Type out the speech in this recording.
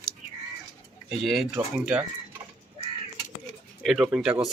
এই যে এই ড্রপিংটা।